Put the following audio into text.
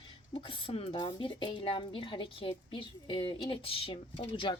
Bu kısımda bir eylem, bir hareket, bir iletişim olacak.